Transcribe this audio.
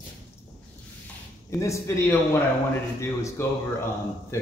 In this video, what I wanted to do is go over the